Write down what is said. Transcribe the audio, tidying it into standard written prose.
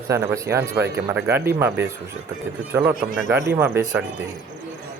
અને પછી અંશભાઈ કે મારે ગાડીમાં બેસવું છે, તો કીધું ચલો તમને ગાડીમાં બેસાડી દઈએ.